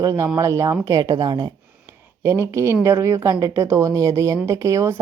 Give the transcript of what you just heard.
നമ്മളെല്ലാം കേട്ടതാണ്. എനിക്ക് ഇന്റർവ്യൂ കണ്ടിട്ട് തോന്നിയത് എന്തൊക്കെയോ.